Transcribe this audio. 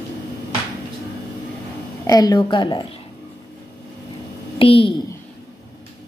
Yellow color. T.